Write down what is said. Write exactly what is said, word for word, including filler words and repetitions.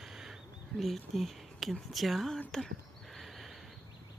Летний кинотеатр.